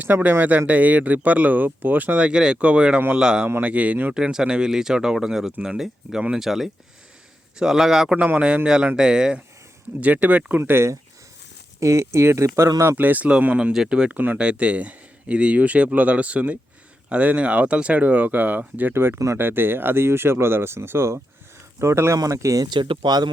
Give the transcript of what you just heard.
చేసినప్పుడు ఏమైతుందంటే ఈ డ్రిప్పర్లు పోసిన దగ్గర ఎక్కువ పోయడం వల్ల మనకి న్యూట్రియంట్స్ అనేవి లీచ్ అవుట్ అవ్వడం జరుగుతుందండి, గమనించాలి. సో అలా కాకుండా మనం ఏం చేయాలంటే జెట్టు పెట్టుకుంటే ఈ డ్రిప్పర్ ఉన్న ప్లేస్లో మనం జెట్టు పెట్టుకున్నట్టయితే ఇది యూ షేప్లో తడుస్తుంది. అదేవిధంగా అవతల సైడ్ ఒక జెట్టు పెట్టుకున్నట్టయితే అది యూ షేప్లో తడుస్తుంది. సో టోటల్గా మనకి చెట్టు పాదం.